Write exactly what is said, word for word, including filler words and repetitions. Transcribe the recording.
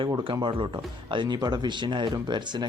കൊടുക്കാൻ പാടുള്ളൂ കേട്ടോ. അതിനിപ്പോൾ അവിടെ ഫിഷിനായാലും പെറ്റ്സിനൊക്കെ.